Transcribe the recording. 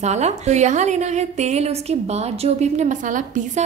मसाला। तो यहाँ लेना है तेल, उसके बाद जो भी हमने मसाला पीसा।